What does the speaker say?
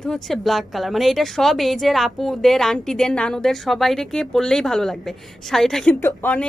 হচ্ছে black colour, মানে এটা সব এজের আপুদের, আন্টিদের, নানুদের সবাইকে পরলেই ভালো লাগবে। শাড়িটা কিন্তু অনেক।